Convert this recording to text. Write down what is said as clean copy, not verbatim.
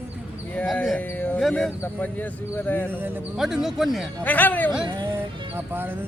ఏమి? ఎంత పని చేస్తావు కదా నువ్వు. పట్టు ఇంకా కొన్ని. ఆ పాడలు.